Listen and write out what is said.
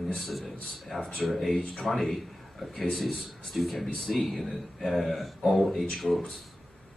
Incidence after age 20, cases still can be seen in all age groups.